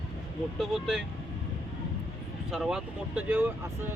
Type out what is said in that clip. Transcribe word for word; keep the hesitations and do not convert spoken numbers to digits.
मोठं होतंय. सर्वात मोठं जे असं.